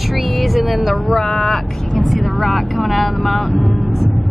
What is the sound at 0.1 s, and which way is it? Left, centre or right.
Music, centre.